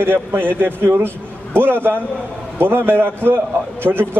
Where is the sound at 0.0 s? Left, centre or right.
Right.